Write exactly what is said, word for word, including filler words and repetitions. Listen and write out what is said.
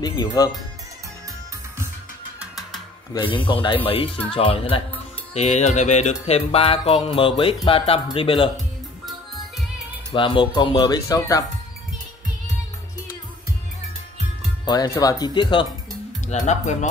Biết nhiều hơn về những con đại Mỹ xịn sò như thế này. Thì lần này về được thêm ba con em bê ích ba trăm Rebeller và một con em bê ích sáu trăm. Rồi em sẽ vào chi tiết hơn là nắp của em nó.